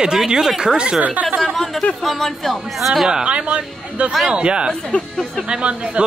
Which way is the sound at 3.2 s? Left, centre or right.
Right.